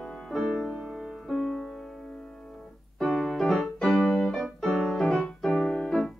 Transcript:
(no speech)